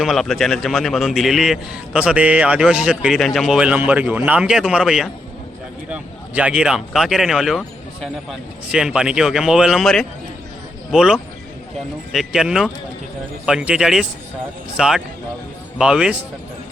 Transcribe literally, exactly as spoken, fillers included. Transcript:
तुम्हाला आपल्या चॅनलच्या माध्यमातून दिलेली आहे. तसं ते आदिवासी शेतकरी, त्यांच्या मोबाईल नंबर घेऊन. नाम क्या है तुम्हारा भैया? जागीराम. जागीराम. कहाँ के रहने वाले हो? सेन पानी के हो क्या? मोबाईल नंबर है, बोलो. एक्क्याण्णव. एक्क्याण्णव. पंचेचाळीस. पंचेचाळीस. साठ. साठ. बावीस. बावीस. सत्तर.